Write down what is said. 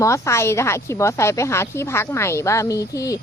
มอไซค์นะคะ ขี่มอไซค์ไปหาที่พักใหม่ว่ามีที่